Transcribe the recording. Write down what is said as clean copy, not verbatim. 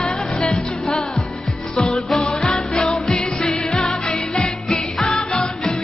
Folgorante o miserabile chi amo.